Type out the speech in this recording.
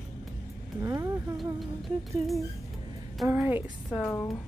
All right, so